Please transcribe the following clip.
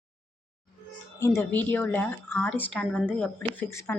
இந்த வீடியோவில் ஆரி ஸ்டாண்ட் வந்து எப்படி ஃபிக்ஸ்.